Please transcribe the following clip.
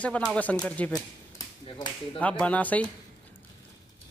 कैसे बनाओगे शंकर जी फिर? देखो आप बना सही।